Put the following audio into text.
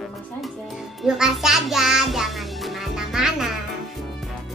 Rumah saja. Di rumah saja, jangan di mana-mana.